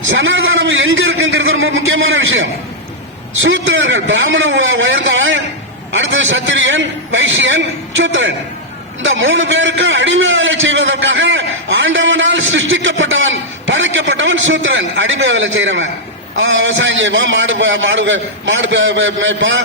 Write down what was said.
சனாதனம் எங்க இருக்குங்கிறது ரொம்ப முக்கியமான விஷயம். சூத்திரர்கள், பிராமணன் உயர்ந்தவன், அடுத்தது சத்திரியன், வைசியன், சூத்திரன். இந்த 3 பேருக்கும் அடிமை வேலை செய்வதற்காக ஆண்டவனால் சிருஷ்டிக்கப்பட்டவன், படைக்கப்பட்டவன் சூத்திரன். அடிமை வேலை செய்யறவன். அவன் விவசாயம் செய்வான், மாடு மேய்ப்பான்.